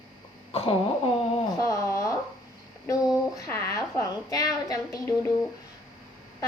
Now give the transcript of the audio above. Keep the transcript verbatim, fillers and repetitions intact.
ขออ ขอ ดูขาของเจ้าจำปีดูดู